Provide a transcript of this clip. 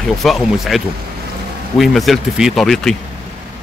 يوفقهم ويسعدهم. وما زلت في طريقي.